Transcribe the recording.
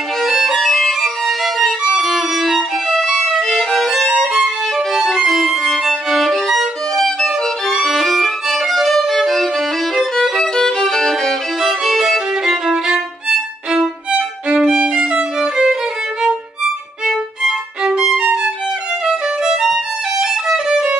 (no speech)